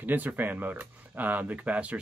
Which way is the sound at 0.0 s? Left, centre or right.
Right.